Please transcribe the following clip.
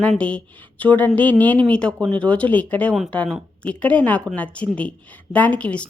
చూడండి, నేను మీతో కొన్ని రోజులు ఇక్కడే ఉంటాను. ఇక్కడే నాకు నచ్చింది. దానికి.